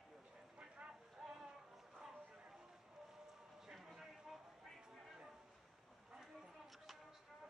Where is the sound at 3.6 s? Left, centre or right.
Centre.